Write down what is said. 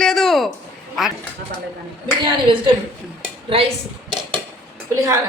లేదు. Biryani, vegetable rice, pulihora.